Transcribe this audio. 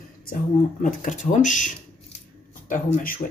حتى هما ما ذكرتهمش، قطعوهم عشوائي.